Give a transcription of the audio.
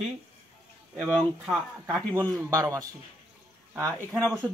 এবং কাটিমন 12 মাসি। এখানে অবশ্য।